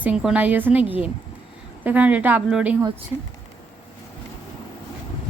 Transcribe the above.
সিঙ্ক্রোনাইজেশনে গিয়ে। তো এখানে ডেটা আপলোডিং হচ্ছে।